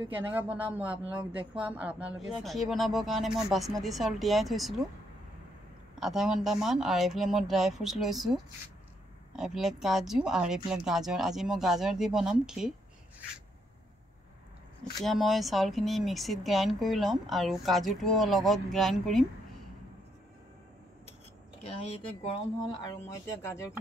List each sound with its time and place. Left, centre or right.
0.1 s speech: centre
5.9 s speech: centre
15.0 s speech: centre
21.6 s speech: left